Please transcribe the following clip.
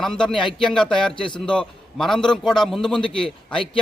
మనందరినీ ఐక్యంగా తయారు చేసిందో మనందరం కూడా ముందు ముందుకి ఐక్య.